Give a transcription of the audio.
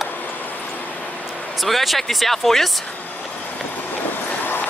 So we're going to check this out for you.